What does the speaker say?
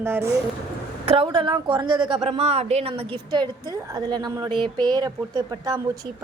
இருந்தார். க்ரௌடெல்லாம் குறைஞ்சதுக்கப்புறமா அப்படியே நம்ம கிஃப்ட்டை எடுத்து அதில் நம்மளுடைய பேரை போட்டு பட்டாம்பூச்சி.